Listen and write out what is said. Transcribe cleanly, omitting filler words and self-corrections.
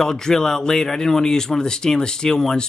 I'll drill out later. I didn't want to use one of the stainless steel ones.